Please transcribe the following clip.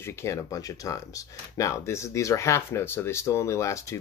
You can a bunch of times. Now, these are half notes, so they still only last 2